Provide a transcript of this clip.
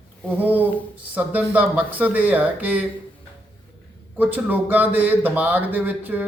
اوہ سدن دا مقصد ایہہ ہے کہ کجھ لوکاں دے دماغ دے وچ۔